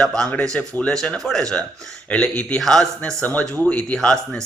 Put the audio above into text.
પાંગળે છે, ફૂલે છે અને ફળે છે. એટલે ઇતિહાસને સમજવું, ઇતિહાસને.